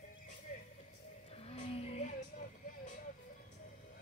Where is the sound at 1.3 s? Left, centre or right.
Left.